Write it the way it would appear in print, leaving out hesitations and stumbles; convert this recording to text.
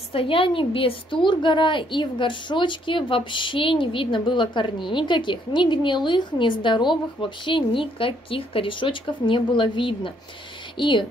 Состоянии без тургора, и в горшочке вообще не видно было корней. Никаких, ни гнилых, ни здоровых, вообще никаких корешочков не было видно. И